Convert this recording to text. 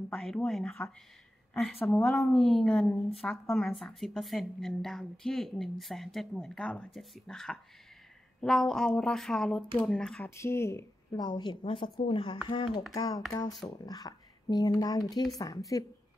ไปด้วยนะคะ อ่ะสมมุติว่าเรามีเงินสักประมาณ 30%เงินดาวน์อยู่ที่ 170,970 นะคะ เราเอาราคารถยนต์นะคะที่เราเห็นเมื่อสักครู่นะคะ 56990 นะคะ มีเงินดาวน์อยู่ที่ 30